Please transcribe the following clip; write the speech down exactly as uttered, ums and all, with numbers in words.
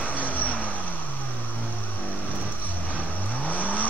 (no speech)